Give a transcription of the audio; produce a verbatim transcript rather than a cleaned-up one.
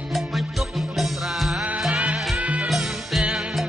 បាញ់ទុកភ្លឺស្រារំទាំង។